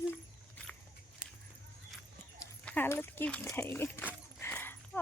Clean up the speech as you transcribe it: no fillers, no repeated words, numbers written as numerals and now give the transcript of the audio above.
હાલત કેવી થઈ ગઈ.